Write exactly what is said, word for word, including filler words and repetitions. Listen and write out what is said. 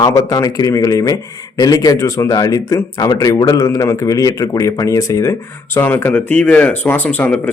ஆபத்தான கிருமிகளையுமே நெல்லிக்காய் ஜூஸ் வந்து அழித்து அவற்றை உடலிருந்து நமக்கு வெளியேற்றக்கூடிய பணியை செய்து, ஸோ நமக்கு அந்த தீவிர சுவாசம் சார்ந்த பிரச்சனை.